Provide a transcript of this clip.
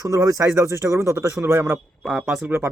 সুন্দরভাবে সাইজ দেওয়ার চেষ্টা করবেন, ততটা সুন্দরভাবে আমরা পার্সেলগুলো।